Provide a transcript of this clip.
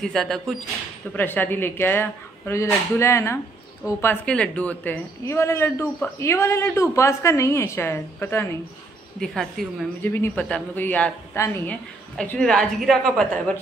ज़्यादा कुछ, तो प्रसादी लेके आया। और वो जो लड्डू लाया ना, वो उपास के लड्डू होते हैं। ये वाला लड्डू उपास का नहीं है शायद, पता नहीं, दिखाती हूँ मैं, मुझे भी नहीं पता, मेरे को याद पता नहीं है। एक्चुअली राजगिरा का पता है, बट।